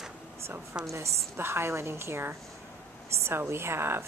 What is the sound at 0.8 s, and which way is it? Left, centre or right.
A woman's voice, right.